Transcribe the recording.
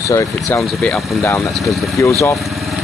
So if it sounds a bit up and down, that's because the fuel's off.